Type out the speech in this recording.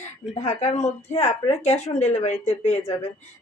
ঢাকার মধ্যে আপনারা ক্যাশ অন ডেলিভারিতে পেয়ে যাবেন।